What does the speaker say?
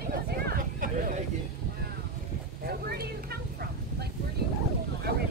Yeah. So where do you come from? Like, where do you come from?